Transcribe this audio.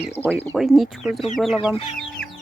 Ой, ой, нічку зробила вам.